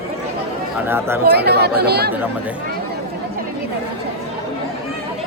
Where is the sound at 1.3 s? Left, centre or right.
Right.